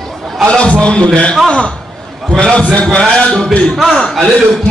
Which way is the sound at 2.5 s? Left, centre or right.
Left.